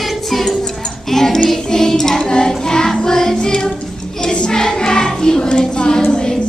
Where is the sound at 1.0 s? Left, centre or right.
Centre.